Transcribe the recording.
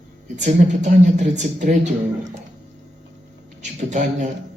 І це не питання 33-го року, чи питання.